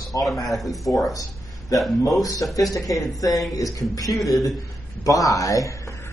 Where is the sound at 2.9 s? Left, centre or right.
Left.